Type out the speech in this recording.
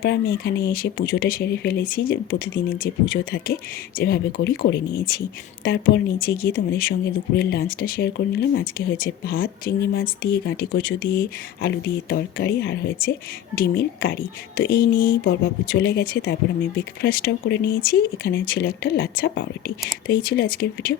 তারপর আমি এখানে এসে পুজোটা সেরে ফেলেছি, যে প্রতিদিনের যে পুজো থাকে যেভাবে করি করে নিয়েছি। তারপর নিচে গিয়ে তোমাদের সঙ্গে দুপুরের লাঞ্চটা শেয়ার করে নিলাম। আজকে হয়েছে ভাত, চিংড়ি মাছ দিয়ে, গাঁটি কচু দিয়ে, আলু দিয়ে তরকারি, আর হয়েছে ডিমের কারি। তো এই নিয়েই বরবাবু চলে গেছে। তারপর আমি ব্রেকফাস্টটাও করে নিয়েছি। এখানে ছিল একটা লাচ্ছা পাউরুটি। তো এই ছিল আজকের ভিডিও।